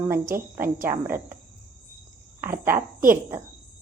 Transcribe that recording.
म्हणजे पंचामृत, अर्थात तीर्थ.